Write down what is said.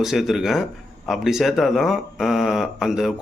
சேர்த்துருக்கேன். அப்படி சேர்த்தா தான் அந்த